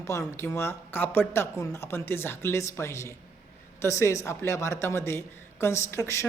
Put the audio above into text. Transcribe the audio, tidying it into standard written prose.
Compound किंवा कापड टाकून आपण ते झाकलेच पाहिजे. तसेच आपल्या भारतामध्ये कन्स्ट्रक्शन.